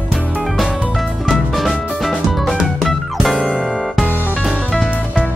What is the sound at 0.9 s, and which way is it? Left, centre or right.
Music, centre.